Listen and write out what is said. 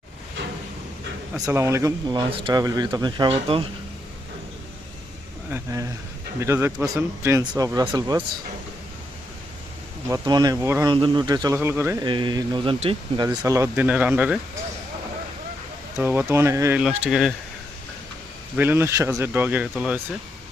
আসসালামু আলাইকুম, launch travel ভিডিওতে আপনাকে স্বাগত। ভিডিও দেখতে পাচ্ছেন Prince of Rasel pass. বর্তমানে বোরহানউদ্দিন রুটে চলাচল করে এই নৌযানটি গাজী সালাউদ্দিনের আন্ডারে। তো বর্তমানে এই লঞ্চটিকে বেলুনের সাহায্যে ডগের তোলা হয়েছে।